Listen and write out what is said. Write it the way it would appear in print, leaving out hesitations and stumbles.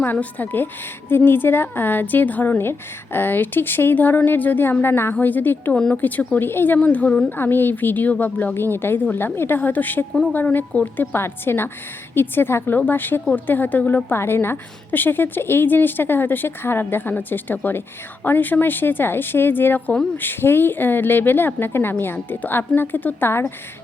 মানুষ থাকে যে নিজেরা যে ধরনের ঠিক সেই ধরনের যদি আমরা না হই, যদি একটু অন্য কিছু করি, এই যেমন ধরুন আমি এই ভিডিও বা ব্লগিং এটাই ধরলাম, এটা হয়তো সে কোনো কারণে করতে পারছে না, ইচ্ছে থাকলেও, বা সে করতে হয়তো এগুলো পারে না, তো সেক্ষেত্রে এই জিনিসটাকে হয়তো সে খারাপ দেখানোর চেষ্টা করে। অনেক সময় সে চায় সে যেরকম সেই লেভেলে আপনাকে নামিয়ে আনতে, তো আপনাকে তো তার